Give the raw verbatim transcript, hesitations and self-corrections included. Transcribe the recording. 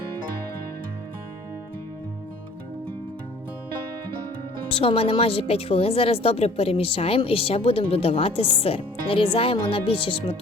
Пройшло у мене майже п'ять хвилин, зараз добре перемішаємо і ще будемо додавати сир. Нарізаємо на більші шматочки.